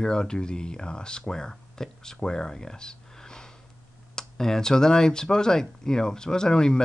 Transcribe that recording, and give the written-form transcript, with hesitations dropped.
Here I'll do the square, thick square, I guess. And so then I suppose I don't even